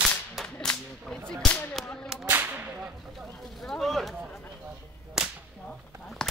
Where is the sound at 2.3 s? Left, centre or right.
Right.